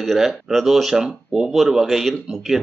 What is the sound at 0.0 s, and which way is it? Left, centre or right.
Speech, centre.